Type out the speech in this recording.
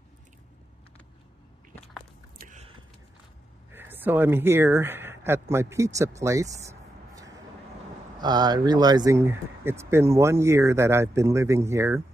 So I'm here at my pizza place, realizing it's been 1 year that I've been living here.